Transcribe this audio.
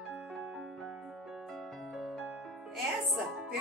Essa